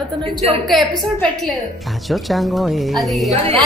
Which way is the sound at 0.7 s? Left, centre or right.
Centre.